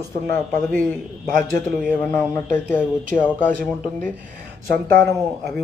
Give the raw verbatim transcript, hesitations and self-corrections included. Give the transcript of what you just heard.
చూస్తున్న పదవి బాధ్యతలు ఏమైనా ఉన్నట్టయితే అవి వచ్చే అవకాశం ఉంటుంది. సంతానము అభి.